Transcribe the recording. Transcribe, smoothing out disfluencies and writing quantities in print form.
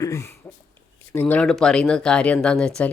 നിങ്ങളോട് പറയുന്ന കാര്യം എന്താണെന്ന് വെച്ചാൽ,